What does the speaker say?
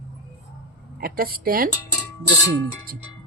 একটা স্ট্যান্ড বসিয়ে নিচ্ছি।